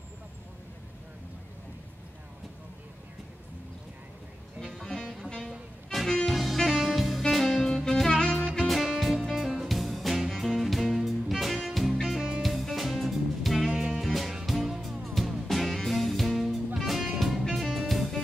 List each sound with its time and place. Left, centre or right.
4.8 s music: centre
8.5 s music: centre
12.0 s music: centre
12.4 s music: centre